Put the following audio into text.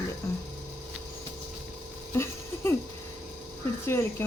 പിടിച്ച് വലിക്കണം.